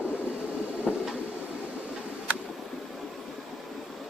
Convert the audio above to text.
(no speech)